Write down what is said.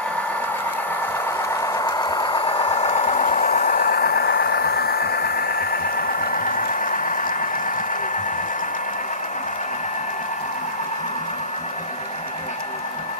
(no speech)